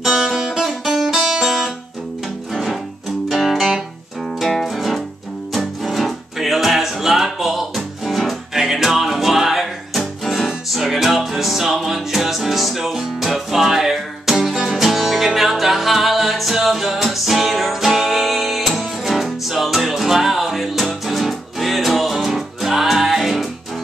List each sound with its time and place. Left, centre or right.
0.0 s music: centre